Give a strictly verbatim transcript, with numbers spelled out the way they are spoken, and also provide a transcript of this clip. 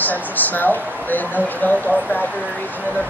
Sense of smell. They have developed olfactory region in their